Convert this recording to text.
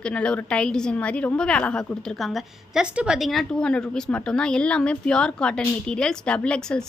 நல்ல ஒரு tail design மாதிரி ரொம்பவே அழகாக கொடுத்துருக்காங்க. ஜஸ்ட்டு பார்த்தீங்கன்னா 200 ருபீஸ் மட்டும்தான். எல்லாமே pure cotton materials, XXL.